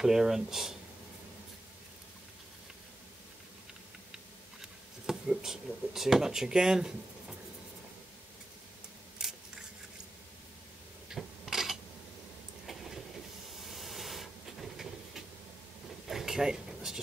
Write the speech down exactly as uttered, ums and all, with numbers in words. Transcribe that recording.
Clearance. Oops, a little bit too much again. Okay, let's just